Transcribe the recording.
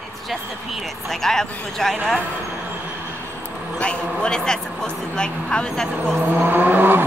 It's just a penis. Like, I have a vagina. Like, what is that supposed to, like, how is that supposed to?